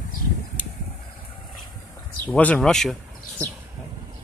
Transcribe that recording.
It wasn't Russia.